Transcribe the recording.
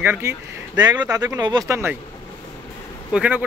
কারণ কি দেখা গেলো তাদের কোনো অবস্থান নাই ওইখানে।